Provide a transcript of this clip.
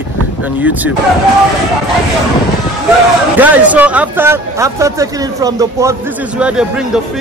On YouTube. Guys, so after taking it from the port, this is where they bring the fish.